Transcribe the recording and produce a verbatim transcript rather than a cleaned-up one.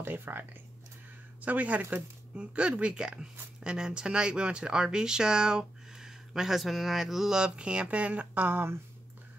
Day Friday. So we had a good, good weekend. And then tonight we went to the R V show. My husband and I love camping. Um,